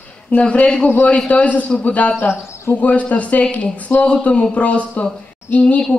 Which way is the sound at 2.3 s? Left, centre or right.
Left.